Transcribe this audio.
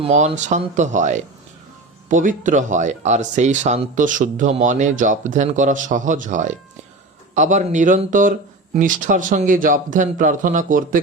মন শান্ত হয়, পবিত্র হয়, আর সেই শান্ত শুদ্ধ মনে জপ ধ্যান করা সহজ হয়। আবার নিরন্তর নিষ্ঠার সঙ্গে জপ ধ্যান প্রার্থনা করতে